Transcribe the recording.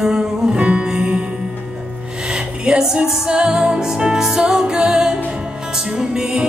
Yes, it sounds so good to me.